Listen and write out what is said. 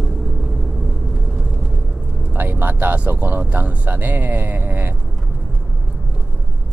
はい、またあそこの段差ね。